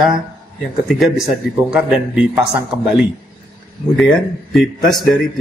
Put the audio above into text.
Yang ketiga bisa dibongkar dan dipasang kembali. Kemudian bebas dari